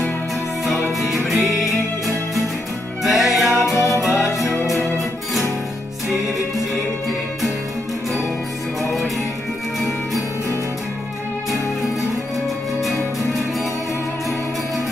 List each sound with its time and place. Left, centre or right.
1.0 s music: centre
3.7 s music: left
4.0 s music: centre